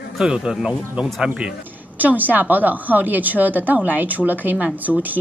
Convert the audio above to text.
特有的农产品。仲夏宝岛号列车的到来，除了可以满足铁。